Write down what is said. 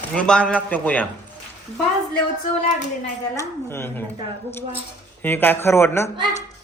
हे बाहेर लागते पूजा. भाजल्यावर चव लागली नाही त्याला, म्हणून म्हणलं डाळ बघू. हे काय खरवड ना?